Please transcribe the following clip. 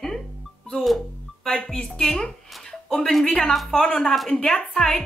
So weit wie es ging. Und bin wieder nach vorne und habe in der Zeit